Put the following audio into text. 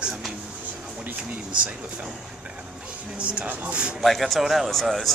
I mean, what do you can even say to a fella like that? I mean, it's tough. Like I told Alice, it's